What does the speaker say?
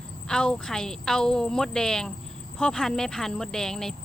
เอาไข่เอามดแดง พ่อพันธุ์แม่พันธุ์มดแดงใน